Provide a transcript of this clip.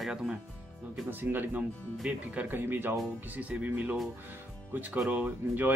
क्या तुम्हें, तो कितना सिंगल एकदम बेफिक्र, कहीं भी जाओ, किसी से भी मिलो, कुछ करो, एंजॉय।